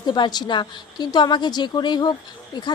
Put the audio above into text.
পারছি না, কিন্তু আমাকে যে করেই হোক এখান।